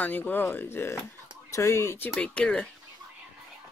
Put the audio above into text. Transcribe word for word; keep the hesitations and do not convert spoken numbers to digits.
아니고요. 이제 저희 집에 있길래.